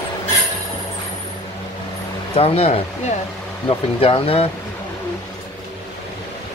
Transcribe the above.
Down there? Yeah. Nothing down there?